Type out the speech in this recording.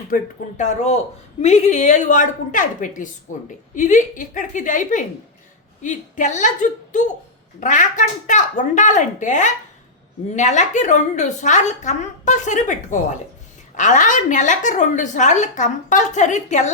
పెట్టుకుంటారో మీకు ఏది వాడుకుంటే అది పెట్టేసుకోండి. ఇది ఇక్కడికి ఇది అయిపోయింది. ఈ తెల్ల జుత్తు రాకుండా ఉండాలంటే నెలకి 2 సార్లు కంపల్సరీ పెట్టుకోవాలి. అలా నెలకి 2 సార్లు కంపల్సరీ తెల్ల.